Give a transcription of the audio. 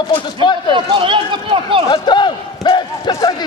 Poți în spate! Acolo, ia-ți acolo! Al tău! Vezi, ce ți-am zis?